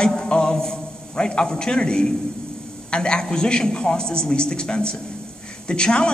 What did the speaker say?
Of, right, opportunity, and the acquisition cost is least expensive. The challenge.